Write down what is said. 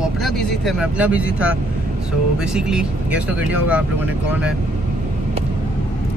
अपना बिजी थे, मैं अपना बिजी था। So basically guess तो कर लिया होगा आप लोगों ने कौन है।